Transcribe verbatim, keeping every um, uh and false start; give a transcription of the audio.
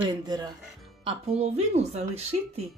Блендера, а половину залишити.